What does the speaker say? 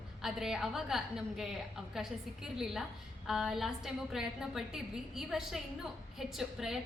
ಆದರೆ ಅವಾಗ ನಮಗೆ ಅವಕಾಶ ಸಿಕ್ಕಿರಲಿಲ್ಲ. ಲಾಸ್ಟ್ ಟೈಮು ಪ್ರಯತ್ನ ಪಟ್ಟಿದ್ವಿ. ಈ ವರ್ಷ ಇನ್ನೂ ಹೆಚ್ಚು ಪ್ರಯತ್ನ.